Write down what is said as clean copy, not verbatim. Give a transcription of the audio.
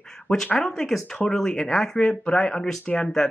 Which I don't think is totally inaccurate, but I understand that.